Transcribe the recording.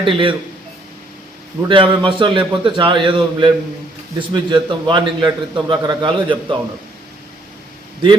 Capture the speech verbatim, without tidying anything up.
లేదు. నూట యాభై మస్టర్ లేకపోతే చా ఏదో డిస్మిస్ చేస్తాం, వార్నింగ్ లెటర్ ఇస్తాం, రకరకాలుగా చెప్తా ఉన్నారు. దీన్ని.